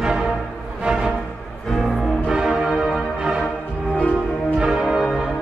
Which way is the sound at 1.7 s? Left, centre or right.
Centre.